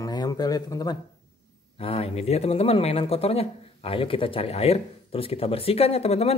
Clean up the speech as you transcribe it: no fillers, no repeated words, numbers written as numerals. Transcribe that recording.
Nempel ya teman-teman. Nah, ini dia teman-teman mainan kotornya. Ayo kita cari air, terus kita bersihkan ya teman-teman.